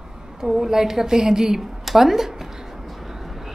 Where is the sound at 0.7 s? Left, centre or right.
Centre.